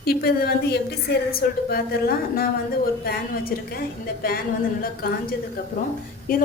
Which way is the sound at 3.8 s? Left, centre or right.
Left.